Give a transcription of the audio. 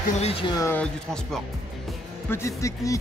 Connerie du transport. Petite technique.